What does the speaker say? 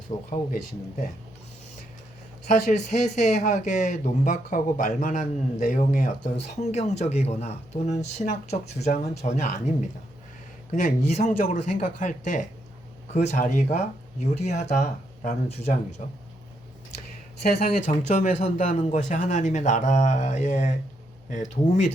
계속 하고 계시는데, 사실 세세하게 논박하고 말만한 내용의 어떤 성경적이거나 또는 신학적 주장은 전혀 아닙니다. 그냥 이성적으로 생각할 때 그 자리가 유리하다라는 주장이죠. 세상의 정점에 선다는 것이 하나님의 나라에 도움이